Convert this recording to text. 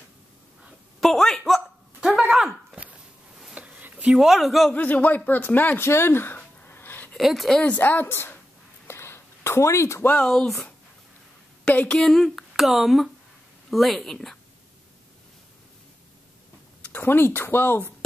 But wait, what? Turn back on! If you want to go visit Whitebirt's mansion, it is at 2012 Bacon Gum Lane. 2012.